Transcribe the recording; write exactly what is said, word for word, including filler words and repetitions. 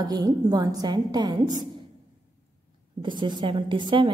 Again ones and tens. This is seventy-seven.